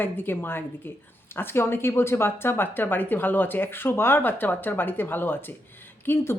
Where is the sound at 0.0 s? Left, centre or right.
Left.